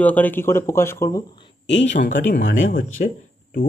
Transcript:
আকারে কী করে প্রকাশ করব? এই সংখ্যাটি মানে হচ্ছে 2।